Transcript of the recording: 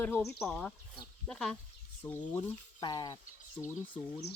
อร์โทรพี่ป๋อนะคะ 0800